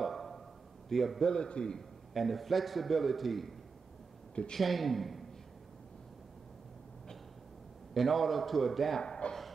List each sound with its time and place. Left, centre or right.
0.0 s a sound: centre
0.8 s a man's voice: centre
1.2 s a man's voice: left
1.8 s a man's voice: centre
4.6 s a man's voice: centre
7.9 s a man's voice: centre
9.0 s a man's voice: left